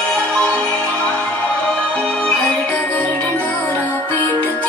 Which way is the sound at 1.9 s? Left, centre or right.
Centre.